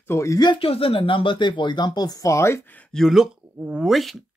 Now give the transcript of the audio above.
So if you have chosen a number, say for example 5, you look which